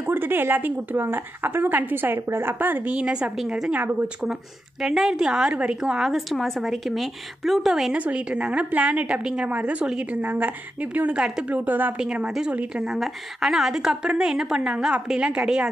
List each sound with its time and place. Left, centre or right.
0.0 s a woman's voice: right
2.2 s speech: right
2.8 s a woman's voice: right
4.2 s a woman's voice: centre
5.5 s a woman's voice: right
5.8 s a woman's voice: centre
7.9 s a woman's voice: right
12.0 s a woman's voice: right